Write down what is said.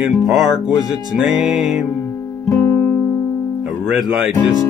Park was its name, a red light district.